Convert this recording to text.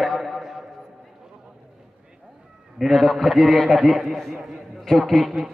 Nina do khajiria kaji, jo ki